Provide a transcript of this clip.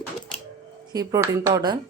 He protein powder.